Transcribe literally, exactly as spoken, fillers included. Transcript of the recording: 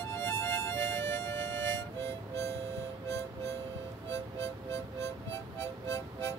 (no speech)